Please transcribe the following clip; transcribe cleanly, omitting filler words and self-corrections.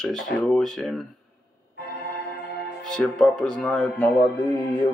6,8. Все папы знают, молодые.